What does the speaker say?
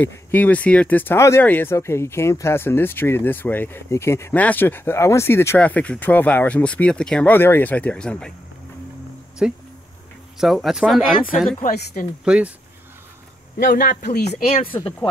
He was here at this time. Oh, there he is. Okay, he came passing this street in this way. He came. Master, I want to see the traffic for 12 hours, and we'll speed up the camera. Oh, there he is right there. He's on a bike. See? So that's why I don't Answer the panic. question. Please. No, not please. Answer the question.